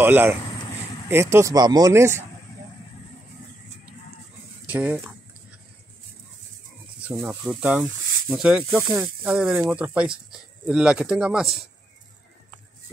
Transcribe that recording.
Dólar. Estos mamones, que es una fruta, no sé, creo que ha de ver en otros países, la que tenga más.